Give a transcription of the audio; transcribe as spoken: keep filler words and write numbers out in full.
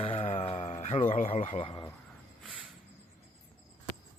हळू हळू हळू हळू हळू.